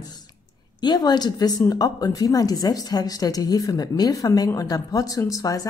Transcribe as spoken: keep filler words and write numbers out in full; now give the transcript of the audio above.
Ihr wolltet wissen, ob und wie man die selbst hergestellte Hefe mit Mehl vermengen und dann portionsweise